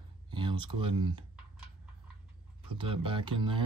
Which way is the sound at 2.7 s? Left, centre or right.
Centre.